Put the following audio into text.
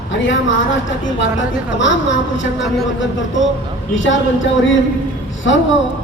आणि या महाराष्ट्रातील, भारतातील तमाम महापुरुषांना मी वंदन करतो. विचार मंचावरील सर्व.